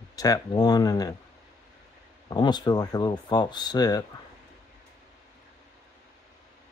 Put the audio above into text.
Tap one and it almost feel like a little false set.